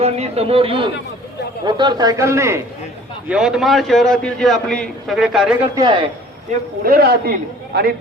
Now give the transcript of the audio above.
सर्वांनी समोर येऊन मोटरसायकलने यवतमाळ शहरातील जे आपली सगळे कार्यकर्ते आहे ते पुढे राहतील आणि.